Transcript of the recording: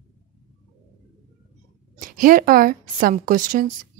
Here are some questions.